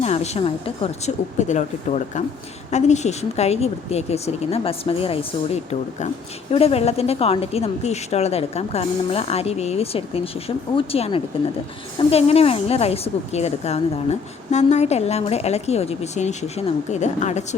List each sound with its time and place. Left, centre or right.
0.0 s a woman's voice: left